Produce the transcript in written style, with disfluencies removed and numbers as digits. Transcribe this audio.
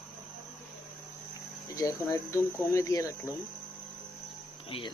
এই যে এখন একদম কমে দিয়ে রাখলাম। এই যে।